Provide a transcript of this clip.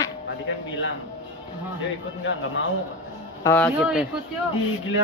Tadi kan bilang, dia ikut nggak? Nggak mau. Yuk, Oh gitu. Ikut yuk. Di giliran.